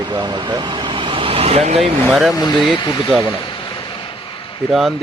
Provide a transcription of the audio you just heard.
அவங்கள்ட்ட. இலங்கை மர முந்திரிகை கூட்டுத்தாபனம்.